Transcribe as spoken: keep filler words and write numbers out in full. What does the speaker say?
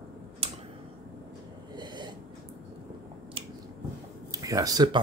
Yeah, sip on.